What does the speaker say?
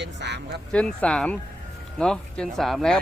Gen 3ครับ Gen 3เนาะ Gen 3แล้ว